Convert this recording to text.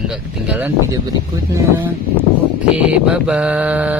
Nggak ketinggalan video berikutnya. Oke, bye-bye.